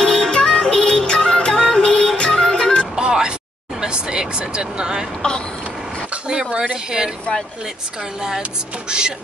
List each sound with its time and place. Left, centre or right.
0.0 s music: centre
3.0 s vehicle: right
5.2 s speech: left
6.7 s speech: centre
8.8 s speech: right